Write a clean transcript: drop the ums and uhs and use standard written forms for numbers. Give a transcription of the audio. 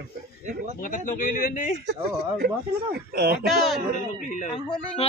Mga 3 kilo yan eh. Oo, buhatin na daw. Idol, 2 kilo. Ang huling.